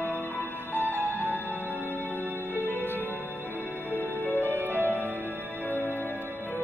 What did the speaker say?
(no speech)